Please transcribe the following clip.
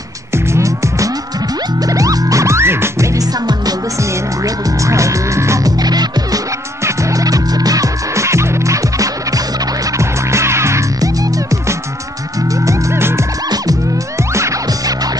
Maybe someone will listen in and be able to tell we're in trouble.